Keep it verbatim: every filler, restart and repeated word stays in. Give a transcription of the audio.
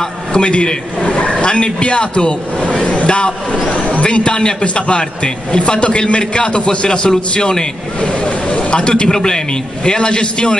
Come dire, annebbiato da vent'anni a questa parte il fatto che il mercato fosse la soluzione a tutti i problemi e alla gestione.